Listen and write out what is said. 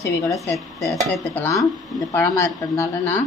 செவி கூட சேர்த்துக்கலாம். இந்த பழமாக இருக்கிறதுனால நான்.